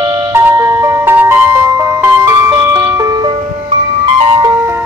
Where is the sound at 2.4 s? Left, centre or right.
Right.